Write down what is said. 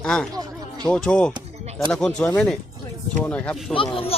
อ่ะโชว์โชว์แต่ละคนสวยไหมนี่ โชว์หน่อยครับ โชว์หน่อย